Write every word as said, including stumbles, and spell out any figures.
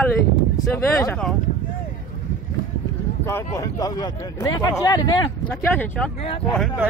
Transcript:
Ali, cerveja. Não. O cara correndo ali aqui. Vem, Catiele, vem. Aqui, ó, gente, ó. Correndo.